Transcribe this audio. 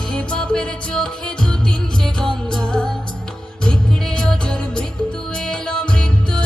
পাপের চোখে দু তিনটে গঙ্গা, নেকড়ে অজর মৃত্যু এলো মৃত্যু।